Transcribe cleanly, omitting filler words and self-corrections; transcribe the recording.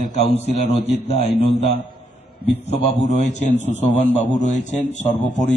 Councillor Ajit দা, আইনুল দা, বিত্তবাবু রয়েছেন, সুশোভন বাবু রয়েছেন, সর্বোপরি।